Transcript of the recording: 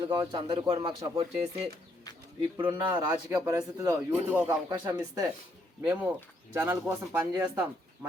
కావచ్చు, అందరూ కూడా మాకు సపోర్ట్ చేసి ఇప్పుడున్న రాజకీయ పరిస్థితుల్లో యూత్కి ఒక అవకాశం ఇస్తే మేము జనాల కోసం పనిచేస్తాం.